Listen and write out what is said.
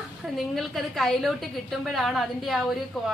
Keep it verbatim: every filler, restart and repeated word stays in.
നിങ്ങൾക്കത് കയ്യിലോട്ട് കിട്ടുമ്പോഴാണ് അതിന്റെ ആ ഒരു.